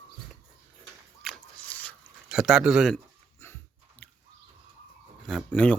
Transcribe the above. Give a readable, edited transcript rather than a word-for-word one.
สตาร์ทดูตัวนี้ นะครับนายก